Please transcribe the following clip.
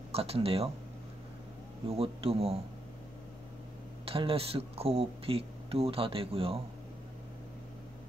같은데요. 요것도 뭐 telescopic도 다 되고요.